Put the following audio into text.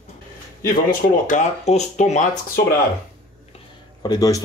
E vamos colocar os tomates que sobraram. Falei 2